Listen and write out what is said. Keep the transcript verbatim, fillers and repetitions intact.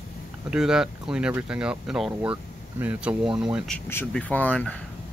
I do that, clean everything up. It ought to work. I mean, it's a Warn winch. It should be fine.